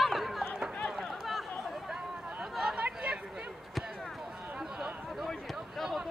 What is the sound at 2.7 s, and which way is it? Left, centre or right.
Chatter, right.